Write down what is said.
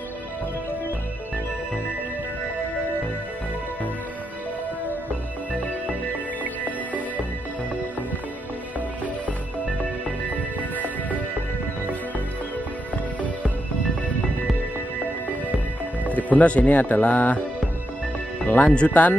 Tribunners, ini adalah lanjutan.